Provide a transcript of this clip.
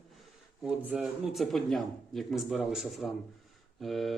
От ну, це по дням, як ми збирали шафран.